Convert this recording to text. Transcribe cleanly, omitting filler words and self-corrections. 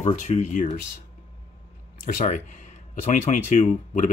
Over 2 years. Or sorry, a 2022 would have been